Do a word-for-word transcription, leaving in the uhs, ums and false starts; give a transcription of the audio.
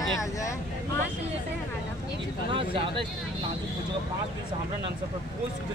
इतना ज़्यादा स्थिति नाजुक हो चुका, पाँच दिन से हमरा अनशन पर कोई।